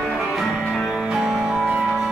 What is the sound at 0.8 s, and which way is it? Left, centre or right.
Music, centre.